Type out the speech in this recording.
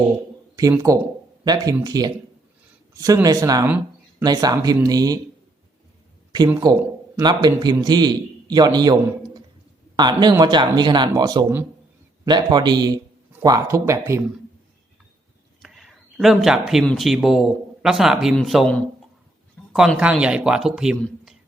พิมพ์กบ และพิมพ์เขียด ซึ่งในสนามในสามพิมพ์นี้ พิมพ์กบนับเป็นพิมพ์ที่ยอดนิยม อาจเนื่องมาจากมีขนาดเหมาะสม และพอดีกว่าทุกแบบพิมพ์ เริ่มจากพิมพ์ชีโบ ลักษณะพิมพ์ทรงค่อนข้างใหญ่กว่าทุกพิมพ์